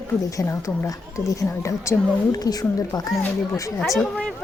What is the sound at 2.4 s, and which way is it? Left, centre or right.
Speech, left.